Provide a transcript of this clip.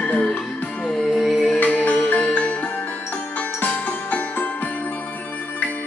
Lời thề.